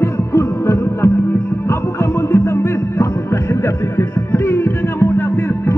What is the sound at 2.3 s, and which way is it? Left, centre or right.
Music, left.